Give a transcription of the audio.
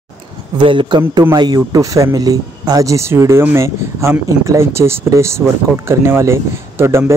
Welcome to my YouTube family. आज इस video में हम incline chest press workout करने वाले। तो डंबल।